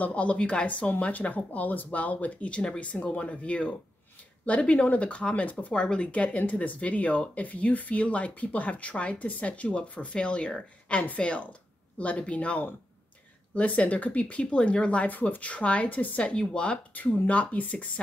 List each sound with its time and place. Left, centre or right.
0.0 s speech: left
5.7 s speech: left
14.4 s speech: left
15.0 s speech: left
16.9 s speech: left